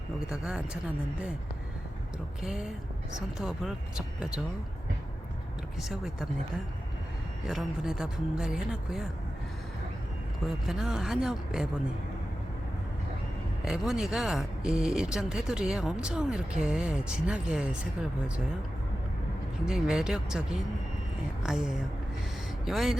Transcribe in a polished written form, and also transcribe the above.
여기다가 앉혀놨는데 이렇게 손톱을 뼈죠 이렇게 세우고 있답니다. 여러 분에다 분갈이 해놨고요. 그 옆에는 한엽 에보니. 에보니가 이 입장 테두리에 엄청 이렇게 진하게 색을 보여줘요. 굉장히 매력적인 아이예요. 이 아이는